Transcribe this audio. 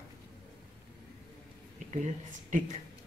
It will stick.